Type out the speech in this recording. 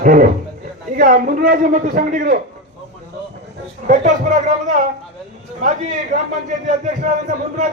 ಈಗ ಮುನಿರಾಜು ಮತ್ತು ಸಂಗಡಿಗರು, ಬೆಟ್ಟಸ್ಪುರ ಗ್ರಾಮದ ಮಾಜಿ ಗ್ರಾಮ ಪಂಚಾಯತಿ ಅಧ್ಯಕ್ಷರಾದಂಥ ಮುನಿರಾಜು.